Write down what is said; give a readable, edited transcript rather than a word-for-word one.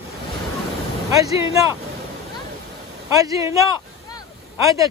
اجي هنا، اجي هنا. هذاك.